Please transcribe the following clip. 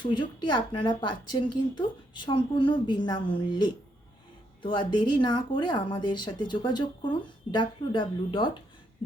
সুযোগটি আপনারা পাচ্ছেন কিন্তু সম্পূর্ণ বিনামূল্যে। তো আর দেরি না করে আমাদের সাথে যোগাযোগ করুন ww.